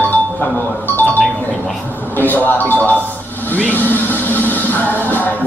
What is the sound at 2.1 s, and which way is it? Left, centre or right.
Music, left.